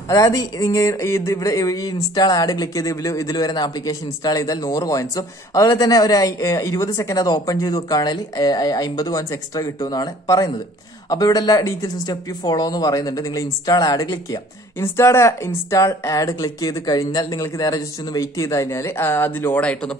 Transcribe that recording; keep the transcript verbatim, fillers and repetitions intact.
അതായത് നിങ്ങൾ ഇത് ഇവിടെ ഈ install add click ചെയ്ത് ഇതിൽ ഇതിൽ വരുന്ന ആപ്ലിക്കേഷൻ ഇൻസ്റ്റാൾ ചെയ്താൽ നൂറ് കോയിൻസും അതുപോലെ തന്നെ ഒരു ഇരുപത് സെക്കൻഡ് അത് ഓപ്പൺ ചെയ്ത് വെക്കുകയാണെങ്കിൽ അമ്പത് കോയിൻസ് എക്സ്ട്രാ കിട്ടുമെന്നാണ് പറയുന്നത്. അപ്പോൾ ഇവിടെ എല്ലാ ഡീറ്റെയിൽസും step you follow എന്ന് പറയുന്നുണ്ട്. നിങ്ങൾ install add click ചെയ്യാം. Install install add click ചെയ്ത് കഴിഞ്ഞാൽ നിങ്ങൾക്ക് നേരെ ജസ്റ്റ് ഒന്ന് വെയിറ്റ് ചെയ്ത് കഴിഞ്ഞാൽ അത് ലോഡായിട്ടൊന്ന്.